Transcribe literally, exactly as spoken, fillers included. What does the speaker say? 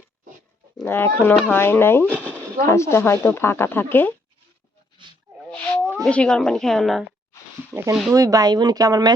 না, এখনো হয় নাই, খাসটা হয়তো ফাঁকা থাকে। বেশি গরম পানি খাইও না। দেখেন দুই ভাই বোনকে আমার।